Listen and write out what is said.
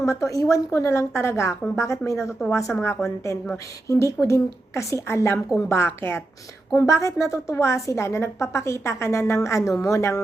Iwan ko na lang talaga kung bakit may natutuwa sa mga content mo. Hindi ko din kasi alam kung bakit. Kung bakit natutuwa sila na nagpapakita ka na ng ano mo, ng